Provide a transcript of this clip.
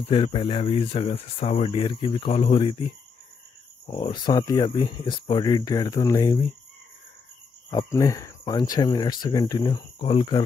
देर पहले अभी इस जगह से साबर डियर की भी कॉल हो रही थी और साथ ही अभी स्पॉटेड डियर तो नहीं भी अपने 5-6 मिनट से कंटिन्यू कॉल कर।